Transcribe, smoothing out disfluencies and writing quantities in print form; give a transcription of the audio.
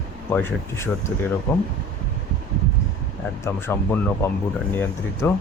65, 70 এরকম। একদম সম্পূর্ণ কম্পিউটার নিয়ন্ত্রিত।